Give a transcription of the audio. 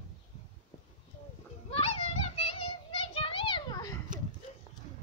Vay.